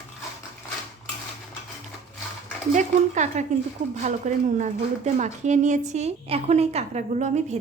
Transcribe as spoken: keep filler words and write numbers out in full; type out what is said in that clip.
দেখুন, কাঁকড়া কিন্তু খুব ভালো করে নুন আর হলুদ দিয়ে মাখিয়ে নিয়েছি। এখন এই কাঁকড়াগুলো আমি ভেজে।